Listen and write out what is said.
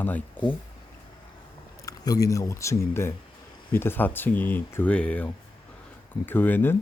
하나 있고, 여기는 5층인데 밑에 4층이 교회예요. 그럼 교회는